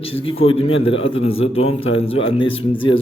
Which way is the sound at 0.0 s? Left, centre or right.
Left.